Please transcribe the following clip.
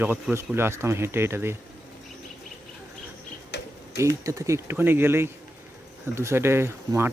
জগৎপুর স্কুলে আসতাম হেঁটে এটা দিয়ে। এইটা থেকে একটুখানি গেলেই দু সাইডে মাঠ।